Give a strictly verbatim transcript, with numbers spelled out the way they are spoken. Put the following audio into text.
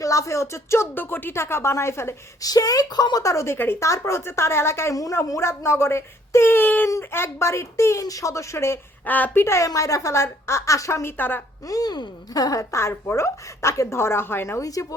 লাফে হচ্ছে চোদ্দ কোটি টাকা বানায় ফেলে, সেই ক্ষমতার অধিকারী। তারপর হচ্ছে তার এলাকায় মুনা মুরাদনগরে তিন একবারই তিন সদস্যরে পিটায় মাইরা ফেলার আসামি তারা। হুম, তারপরও তাকে ধরা হয় না। ওই যে।